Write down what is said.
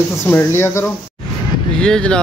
तो समेट लिया करो। ये जनाब।